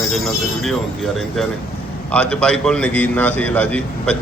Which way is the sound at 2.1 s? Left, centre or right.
Centre.